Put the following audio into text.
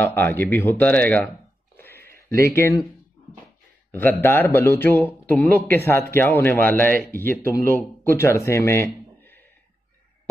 आगे भी होता रहेगा। लेकिन गद्दार बलोचों, तुम लोग के साथ क्या होने वाला है ये तुम लोग कुछ अरसे में।